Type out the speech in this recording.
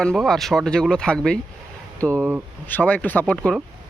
আনবো, আর শর্ট যেগুলো থাকবেই। তো সবাই একটু সাপোর্ট করো।